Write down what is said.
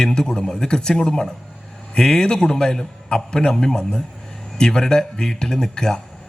ഹിന്ദു കുടുംബം, ഇത് ക്രിസ്ത്യൻ കുടുംബമാണ്. ഏത് കുടുംബമായാലും അപ്പനും അമ്മയും വന്ന് ഇവരുടെ വീട്ടിൽ നിൽക്കുക.